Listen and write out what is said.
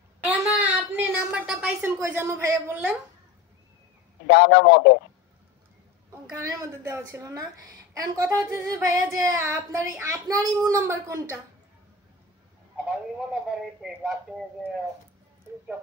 না, আপনি নাম্বারটা পাইছেন কই জানো ভাইয়া বললেন? গানের মধ্যে। গানের মধ্যে দেওয়া ছিল না। এখন কথা হচ্ছে যে ভাইয়া যে আপনার ইমো নাম্বার কোনটা? আমার ইমো নাম্বার এই লাস্টে যে।